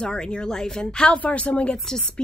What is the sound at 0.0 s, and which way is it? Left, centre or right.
Speech, left.